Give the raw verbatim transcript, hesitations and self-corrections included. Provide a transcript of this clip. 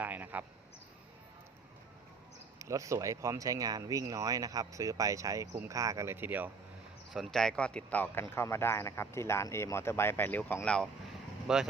ได้นะครับ รถสวยพร้อมใช้งานวิ่งน้อยนะครับ ซื้อไปใช้คุ้มค่ากันเลยทีเดียว สนใจก็ติดต่อกันเข้ามาได้นะครับ ที่ร้าน A Motorbike แปดริ้วของเรา เบอร์